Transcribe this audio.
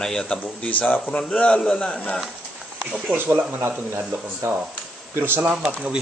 Natabo di sa Koronadal na. Of course, wala man natong ginahadlok ang tao. Pero salamat nga we